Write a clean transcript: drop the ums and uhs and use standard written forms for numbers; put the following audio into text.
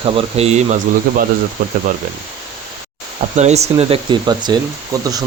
খাবার খাইয়ে মাছগুলোকে বাজারজাত করতে পারবেন। আপনারা স্ক্রিনে দেখতেই পাচ্ছেন কত।